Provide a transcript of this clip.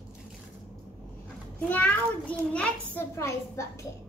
Now the next surprise bucket.